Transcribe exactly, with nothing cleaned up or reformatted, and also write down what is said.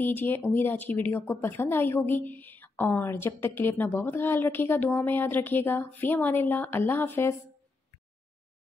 दीजिए। उम्मीद आज की वीडियो आपको पसंद आई होगी और जब तक के लिए अपना बहुत ख्याल रखिएगा, दुआ में याद रखिएगा। फ़ी अमानिल्लाह, अल्लाह हाफ़िज़।